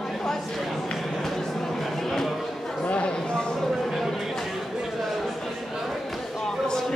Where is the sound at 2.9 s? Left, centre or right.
Left.